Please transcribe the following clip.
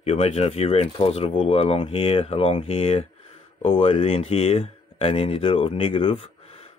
You imagine if you ran positive all the way along here, along here, all the way to the end here, and then you did it with negative.